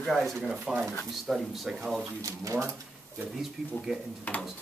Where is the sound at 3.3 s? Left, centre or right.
Centre.